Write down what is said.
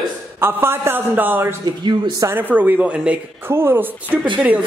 $5,000 if you sign up for Oivo and make cool little stupid videos.